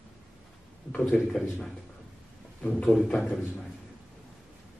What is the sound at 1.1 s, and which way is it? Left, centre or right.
Speech, centre.